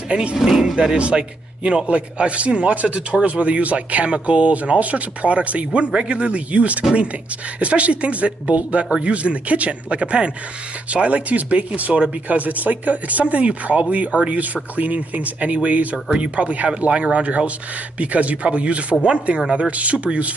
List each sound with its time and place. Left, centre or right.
0.1 s a man's voice: right
0.4 s speech: centre
0.7 s a man's voice: right